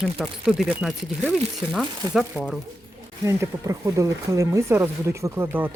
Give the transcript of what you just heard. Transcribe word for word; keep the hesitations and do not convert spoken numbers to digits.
Так, сто дев'ятнадцять гривень ціна за пару. Гляньте, поприходили килими, зараз будуть викладати.